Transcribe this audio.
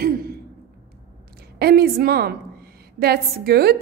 Amy's mom: That's good.